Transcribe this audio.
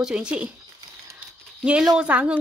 Chú anh chị. Những lô dáng hương.